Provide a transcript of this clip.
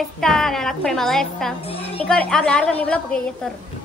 Esta, vean la crema de esta. Y hablar algo en mi blog porque yo estoy.